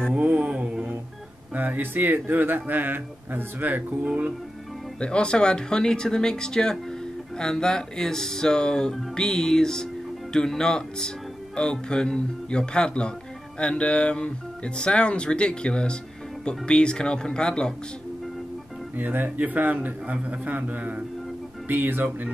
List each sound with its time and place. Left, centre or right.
0.2 s mantra: right
1.5 s speech: right
5.0 s speech: left
18.9 s speech: right
21.6 s speech: right